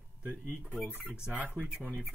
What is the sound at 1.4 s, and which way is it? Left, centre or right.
Speech, right.